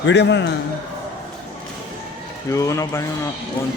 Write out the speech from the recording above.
Video ಮಾಡೋಣ. ಇವನೊಬ್ಬ ಇವನು ಒಂದು.